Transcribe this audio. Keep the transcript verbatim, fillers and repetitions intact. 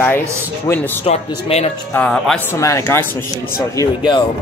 Guys, we're going to start this man uh, Ice-O-Matic ice machine, so here we go.